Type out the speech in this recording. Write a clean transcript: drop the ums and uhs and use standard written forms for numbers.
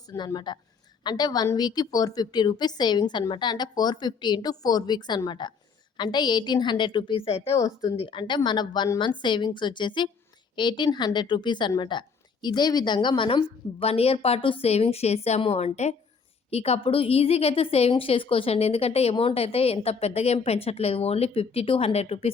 వస్తుందన్నమాట. అంటే వన్ వీక్కి 450 రూపీస్ సేవింగ్స్ అనమాట. అంటే 450 ఇంటూ 4 వీక్స్ అనమాట. అంటే 1800 రూపీస్ అయితే వస్తుంది. అంటే మన one month savings వచ్చేసి 1800 రూపీస్ అనమాట. ఇదే విధంగా మనం వన్ ఇయర్ పాటు సేవింగ్స్ చేసాము అంటే ఇక అప్పుడు ఈజీగా అయితే సేవింగ్స్ చేసుకోవచ్చు అండి. ఎందుకంటే అమౌంట్ అయితే ఎంత పెద్దగా ఏం పెంచట్లేదు, only 50 to 100 rupees.